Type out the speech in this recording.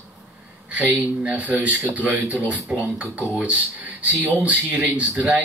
Geen nerveus gedreutel of plankenkoorts. Zie ons hier eens drijven.